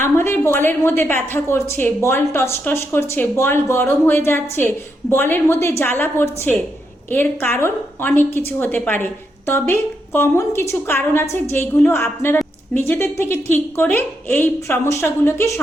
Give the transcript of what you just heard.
আমাদের বলের মধ্যে ব্যথা করছে, বল টসটস করছে, বল গরম হয়ে যাচ্ছে, বলের মধ্যে জ্বালা পড়ছে, এর কারণ অনেক কিছু হতে পারে। তবে কমন কিছু কারণ আছে যেগুলো আপনারা নিজেদের থেকে ঠিক করে এই সমস্যাগুলোকে।